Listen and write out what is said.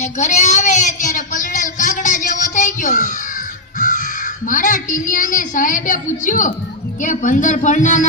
ઘરે આવે ત્યારે પલળેલ કાગડા જેવો થઈ ગયો હોય. મારા ટીનિયાને સાહેબે પૂછ્યું કે 15 ફળના.